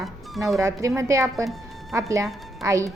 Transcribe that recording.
नवरात्रीमध्ये आपण आपल्या आई.